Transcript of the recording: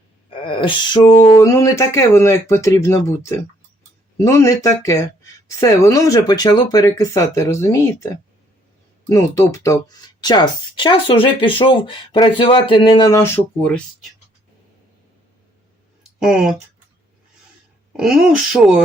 Що ну не таке воно, як потрібно бути. Ну, не таке. Все, воно вже почало перекисати, розумієте? Ну, тобто, час. Час уже пішов працювати не на нашу користь. От. Ну що,